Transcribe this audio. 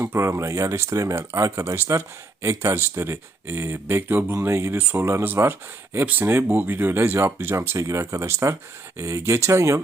Programına yerleştiremeyen arkadaşlar ek tercihleri bekliyor. Bununla ilgili sorularınız var. Hepsini bu videoyla cevaplayacağım sevgili arkadaşlar. Geçen yıl